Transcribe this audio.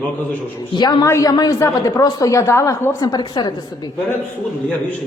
Докази, що Я маю запити, просто я дала хлопцям перексерити собі. Перед судом є рішення.